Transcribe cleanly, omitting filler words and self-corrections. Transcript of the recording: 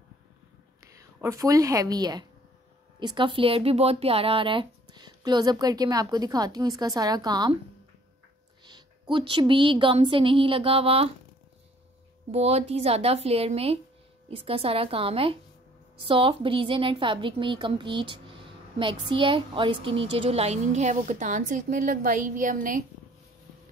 और full heavy है। इसका फ्लेयर भी बहुत प्यारा आ रहा है। क्लोजअप करके मैं आपको दिखाती हूँ इसका सारा काम। कुछ भी गम से नहीं लगा हुआ, बहुत ही ज़्यादा फ्लेयर में इसका सारा काम है। सॉफ्ट ब्रीजे नेट फैब्रिक में ही कंप्लीट मैक्सी है और इसके नीचे जो लाइनिंग है वो कतान सिल्क में लगवाई हुई है हमने।